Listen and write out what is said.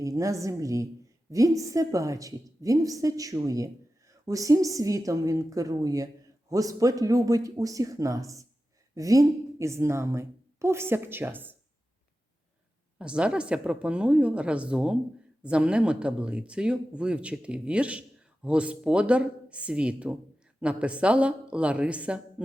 Й на землі. Він все бачить, він все чує, усім світом він керує, Господь любить усіх нас. Він із нами повсякчас. А зараз я пропоную разом за мнемотаблицею вивчити вірш «Господар світу». Написала Лариса.